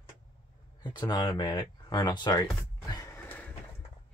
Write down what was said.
It's an automatic, or no, sorry.